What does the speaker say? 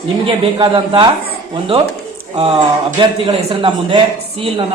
ನಿಮಗೆ ಬೇಕಾದಂತ ಒಂದು ಅಭ್ಯರ್ಥಿಗಳ ಹೆಸರನ್ನ ಮುಂದೆ ಸೀಲ್.